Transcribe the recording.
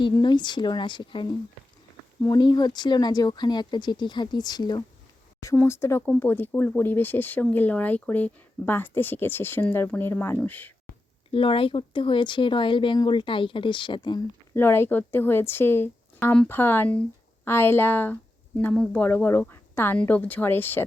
চিহ্নই ছিল না সেখানে। মনেই হচ্ছিল না যে ওখানে একটা জেটিঘাটই ছিল। সমস্ত রকম প্রতিকূল পরিবেশের সঙ্গে লড়াই করে বাঁচতে শিখেছে সুন্দরবনের মানুষ। লড়াই করতে হয়েছে রয়্যাল বেঙ্গল টাইগারের সাথে, লড়াই করতে হয়েছে আমফান, আয়লা নামক বড় বড় তাণ্ডব ঝড়ের সাথে।